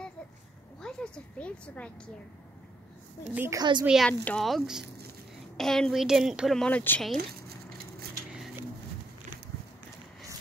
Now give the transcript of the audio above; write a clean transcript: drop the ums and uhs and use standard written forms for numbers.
Why there's a fence back here? Because we had dogs and we didn't put them on a chain.